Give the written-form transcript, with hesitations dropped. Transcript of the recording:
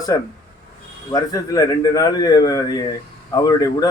வருஷத்தில் 2 நாள் அவருடைய உடல்.